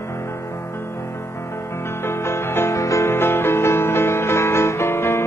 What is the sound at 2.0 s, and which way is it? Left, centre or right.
Music, left.